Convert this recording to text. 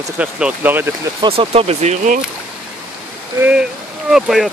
צריך ללכת לרדת לתפוס אותו בזהירות. הופה.